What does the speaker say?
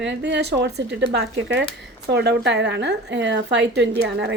ഇത് ഞാൻ ഷോർട്സ് ഇട്ടിട്ട് ബാക്കിയൊക്കെ സോൾഡ് ഔട്ട് ആയതാണ്. 520 ആണ്.